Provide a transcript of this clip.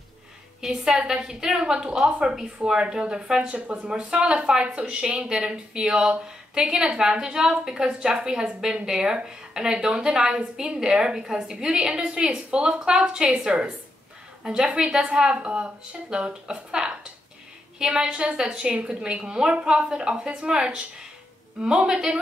He says that he didn't want to offer before until their friendship was more solidified, so Shane didn't feel taken advantage of, because Jeffree has been there, and I don't deny he's been there because the beauty industry is full of clout chasers. And Jeffree does have a shitload of clout. He mentions that Shane could make more profit off his merch, moment in